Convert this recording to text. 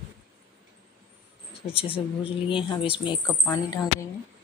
तो अच्छे से भूज लिए हैं। अब इसमें 1 कप पानी डाल देंगे।